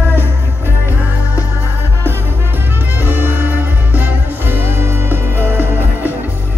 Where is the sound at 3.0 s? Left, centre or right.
Right.